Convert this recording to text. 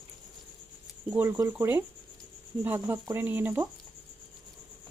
গোল গোল করে ভাগ ভাগ করে নিয়ে নেব।